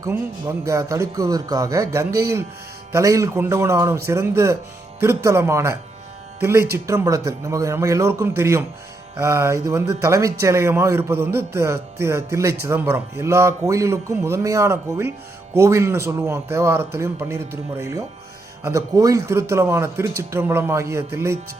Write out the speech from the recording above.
தடுக்குவதற்காக கங்கையில் தலையில் கொண்டவனானும் சிறந்த திருத்தலமான தில்லை சிற்றம்பலத்தில் நம்ம எல்லோருக்கும் தெரியும். இது வந்து தலைமைச் செயலகமாக இருப்பது வந்து தில்லை சிதம்பரம். எல்லா கோயில்களுக்கும் முதன்மையான கோவில்னு சொல்லுவோம் தேவாரத்திலையும் பன்னிரு திருமுறையிலையும். அந்த கோயில் திருத்தலமான திருச்சிற்றம்பலம் ஆகிய தில்லை